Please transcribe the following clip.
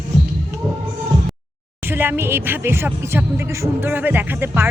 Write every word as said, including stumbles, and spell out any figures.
আসলে আমি এইভাবে সব কিছু আপনাদেরকে সুন্দরভাবে দেখাতে পারব।